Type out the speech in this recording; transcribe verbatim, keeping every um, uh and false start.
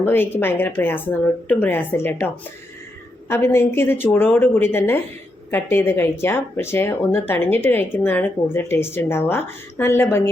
എനിക്ക് ഭയങ്കര പ്രയാസം, ഒട്ടും പ്രയാസമില്ല കേട്ടോ. അപ്പം നിങ്ങൾക്കിത് ചൂടോടുകൂടി തന്നെ കട്ട് ചെയ്ത് കഴിക്കാം. പക്ഷേ ഒന്ന് തണിഞ്ഞിട്ട് കഴിക്കുന്നതാണ് കൂടുതൽ ടേസ്റ്റ് ഉണ്ടാവുക. നല്ല ഭംഗി.